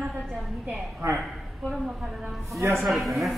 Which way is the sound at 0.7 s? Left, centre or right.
Centre.